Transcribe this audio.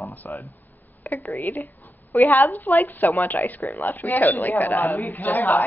On the side. Agreed. We have like so much ice cream left. We totally could have. Can I